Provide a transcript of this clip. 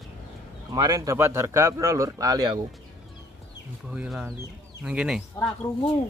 Kemarin dapat harga berapa, Lur? Lali aku. Mbah ya lali. Nang kene. Ora krungu.